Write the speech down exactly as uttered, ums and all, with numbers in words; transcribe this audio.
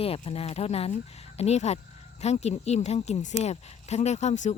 บหั้นนะเท่านั้น อันนี้ผัดทั้งกินอิ่มทั้งกินแซ่บทั้งได้ความสุข.